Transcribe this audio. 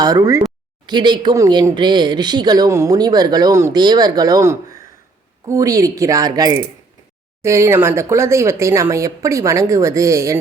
அருள் கிடைக்கும் என்று ரிஷிகளும் முனிவர்களும் தேவர்களும் கூறியிருக்கிறார்கள். சரி, நம்ம அந்த குலதெய்வத்தை நம்ம எப்படி வணங்குவது?